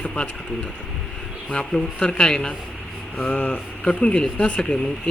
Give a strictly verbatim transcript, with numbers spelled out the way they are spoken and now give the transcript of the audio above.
पाच कटून जातात. मग आपलं उत्तर काय आहे ना, कटून गेलेत ना सगळे, मग.